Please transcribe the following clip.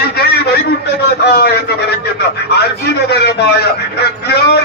ജയ് വൈകുണ്ഠനാഥ എന്ന് വിളിക്കുന്ന അത്ഭുതകരമായ.